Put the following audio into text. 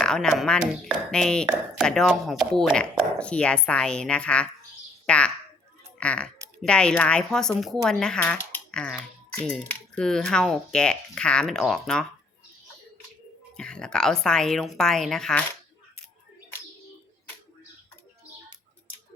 เอาน้ำมันในกระดองของปูเนี่ยเขี่ยใส่นะคะ กะ ได้หลายพอสมควรนะคะ นี่คือเฮาแกะขามันออกเนาะ แล้วก็เอาใส่ลงไปนะคะ